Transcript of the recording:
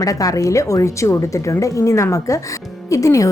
നമ്മുടെ കറിയിൽ ഒഴിച്ചു കൊടുത്തിട്ടുണ്ട്. ഇനി നമുക്ക് ഇതിനെ